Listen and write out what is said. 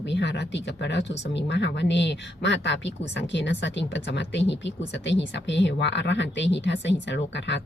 viharati kapilavatthusmiṃ mahāvane mahatā bhikkhusaṅghena saddhiṃ pañcamattehi bhikkhusatehi sabbeheva arahantehi. Dasahi ca lokadhātūhi